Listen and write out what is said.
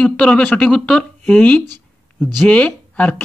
উত্তর হবে সঠিক উত্তর H, J R K.